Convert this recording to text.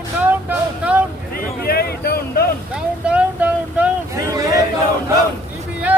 Down, down, down. CBI down down. Down, down, down, down. CBI down down. CBI.